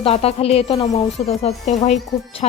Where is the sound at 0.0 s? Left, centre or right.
Centre.